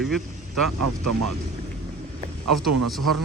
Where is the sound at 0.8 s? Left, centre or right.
Right.